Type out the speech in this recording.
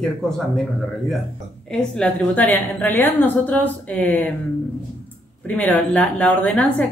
Cualquier cosa menos la realidad. Es la tributaria. En realidad nosotros, primero, la ordenancia.